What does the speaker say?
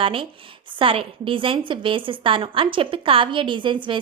కానీ సరే డిజైన్స్ వేసిస్తాను అని చెప్పి కావ్య డిజైన్స్.